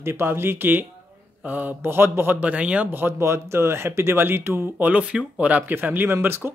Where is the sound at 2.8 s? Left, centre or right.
Right.